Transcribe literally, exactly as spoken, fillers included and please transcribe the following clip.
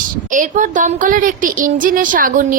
এরপর দমকলের একটি ইঞ্জিন এসে আগুন।